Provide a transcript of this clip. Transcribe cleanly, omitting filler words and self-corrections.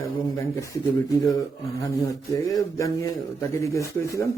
এবং ব্যাংকের সিকিউরিটিরও হানি হচ্ছে, জানিয়ে তাকে রিকোয়েস্ট করেছিলাম।